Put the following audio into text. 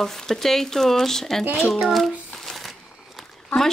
Of potatoes and two.